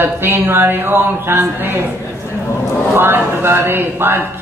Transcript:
तीन बारी ओम शांति, पांच बारी पांच।